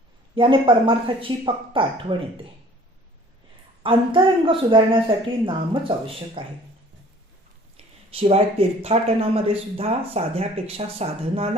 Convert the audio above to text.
याने परमार्थाची फक्त आठवण येते. अंतरंग सुधारण्यासाठी नामच आवश्यक आहे. शिवाय तीर्थाटनामध्ये सुद्धा साध्यापेक्षा साधनाला.